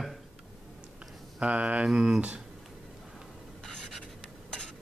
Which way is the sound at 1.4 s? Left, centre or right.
Right.